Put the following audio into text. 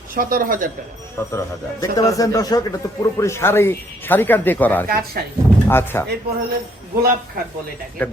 17,000 টাকা। 17,000। দেখতে পাচ্ছেন দর্শক, এটা তো পুরোপুরি শাড়ি কাঠ দিয়ে করা আর কি। কাঠ শাড়ি। আচ্ছা। এরপর হলো গোলাপ খাট বলে এটাকে। এটা।